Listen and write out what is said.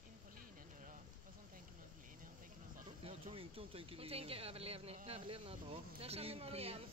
In på linjen nu då. Fast hon tänker nog inte linjen, hon tänker nog bara Jag tror inte hon tänker linjen. Hon tänker överlevnad. Ja. Den känner man igen.